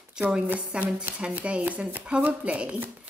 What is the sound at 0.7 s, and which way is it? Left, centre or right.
Speech, right.